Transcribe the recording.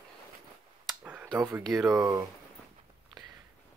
Don't forget,